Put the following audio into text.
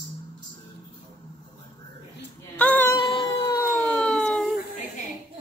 A librarian. Yeah. Oh! Okay.